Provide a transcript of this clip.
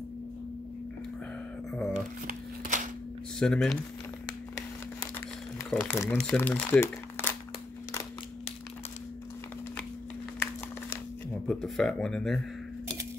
Cinnamon. It calls for one cinnamon stick. I'm going to put the fat one in there.